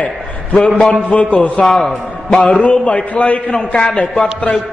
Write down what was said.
ធ្វើបុណ្យធ្វើកុសល។ បើរួមឲ្យខ្លី ក្នុងការដែលគាត់ត្រូវ